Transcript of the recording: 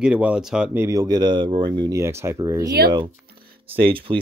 Get it while it's hot. Maybe you'll get a Roaring Moon EX Hyper Rare as well. Stage, please.